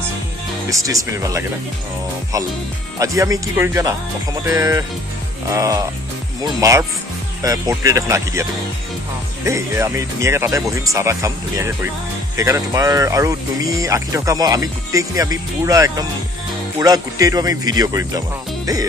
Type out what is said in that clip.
20-30 মিনিটমান লাগে না? অঁ, ভাল। আজি আমি কি কৰিম জানা? প্ৰথমতে মোৰ মাৰ পৰ্ট্ৰেইট এখন আঁকি দিয়া তুমি দেই। আমি ধুনীয়াকৈ তাতে বহিম, চাহ তাহ খাম, ধুনীয়াকৈ কৰিম। সেইকাৰণে তোমাৰ আৰু তুমি আঁকি থকা আমি গোটেইখিনি আমি পূৰা একদম পূৰা গোটেইটো আমি ভিডিঅ' কৰিম তাৰমানে দেই।